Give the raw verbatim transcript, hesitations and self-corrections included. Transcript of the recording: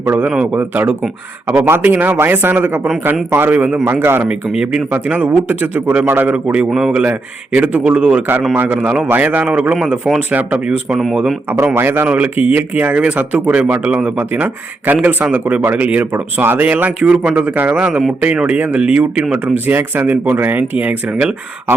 ஏற்படுவதை நமக்கு வந்து தடுக்கும். அப்போ பார்த்தீங்கன்னா வயசானதுக்கப்புறம் கண் பார்வை வந்து மங்க ஆரம்பிக்கும். எப்படின்னு பார்த்தீங்கன்னா, அந்த ஊட்டச்சத்து குறைபாடாக இருக்கக்கூடிய உணவுகளை எடுத்துக்கொள்வது ஒரு காரணமாக இருந்தாலும், வயதானவர்களும் அந்த phones, laptop use பண்ணும்போதும், அப்புறம் வயதானவர்களுக்கு இயற்கையாகவே சத்து குறைபாட்டில் வந்து பார்த்தீங்கன்னா கண்கள் சார்ந்த குறைபாடுகள் ஏற்படும். ஸோ அதையெல்லாம் க்யூர் பண்ணுறதுக்காக தான் அந்த முட்டையினுடைய அந்த லியூட்டின் மற்றும் ஜியாக்சாந்தின் போன்ற ஆன்டி ஆக்சிடென்ட்கள்.